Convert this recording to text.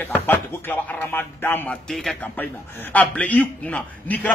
Ka ban ten ko Kilaba Arama ma te kɛ campagne na, a bila i kun na n'i kɛra.